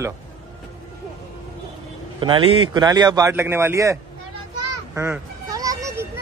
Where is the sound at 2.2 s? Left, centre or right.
Centre.